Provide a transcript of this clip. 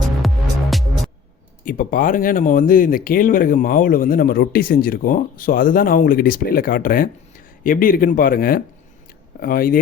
இப்போ பாருங்கள், நம்ம வந்து இந்த கேழ்வரகு மாவில் வந்து நம்ம ரொட்டி செஞ்சுருக்கோம். ஸோ அதுதான் நான் உங்களுக்கு டிஸ்பிளேல காட்டுறேன், எப்படி இருக்குன்னு பாருங்கள். இது.